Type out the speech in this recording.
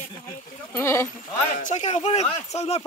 It's okay, I'll put it. So no.